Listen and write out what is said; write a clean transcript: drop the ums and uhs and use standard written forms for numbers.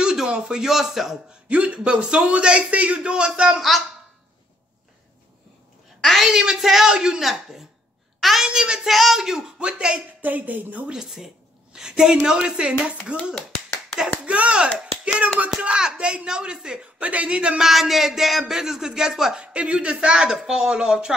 You doing for yourself. But as soon as they see you doing something, I ain't even tell you nothing. I ain't even tell you what they notice it. They notice it, and that's good. That's good. Get them a clap. They notice it. But they need to mind their damn business, because guess what? If you decide to fall off, try.